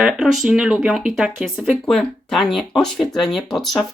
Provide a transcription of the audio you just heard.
Rośliny lubią i takie zwykłe, tanie oświetlenie pod szafkami.